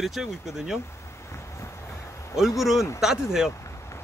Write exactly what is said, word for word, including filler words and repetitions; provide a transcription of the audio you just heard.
쬐고 있거든요. 얼굴은 따뜻해요.